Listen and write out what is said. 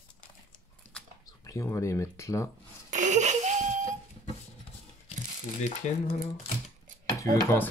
Oublie, on va les mettre là. Ouvre les tiennes alors. Tu veux commencer?